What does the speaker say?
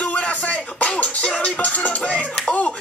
Do what I say. Ooh, she let me bust in her face. Ooh.